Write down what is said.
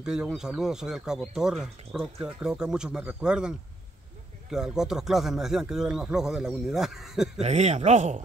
Envío un saludo, soy el Cabo Torres. Creo que muchos me recuerdan, que algo otras clases me decían que yo era el más flojo de la unidad. ¿Le decían flojo?